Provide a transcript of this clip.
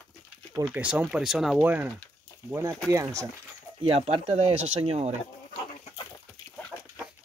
Porque son personas buenas, buena crianza. Y aparte de eso, señores,